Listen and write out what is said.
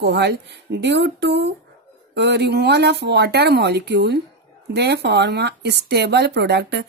Due to removal of water molecule, they form a stable product.